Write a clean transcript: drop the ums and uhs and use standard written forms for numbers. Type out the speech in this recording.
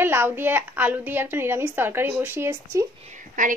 লাউ দিয়ে আলু দিয়ে একটা নিরামিষ তরকারি বসিয়ে এসেছি। আর